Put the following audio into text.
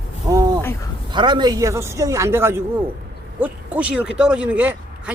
아이고. 바람에 의해서 수정이 안 돼가지고 꽃이 이렇게 떨어지는 게 한